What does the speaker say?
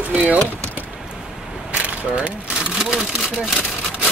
Meal. Sorry. Did you want to receipt today?